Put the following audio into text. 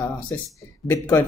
Bitcoin.